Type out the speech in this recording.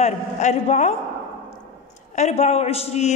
ضرب 4، 24.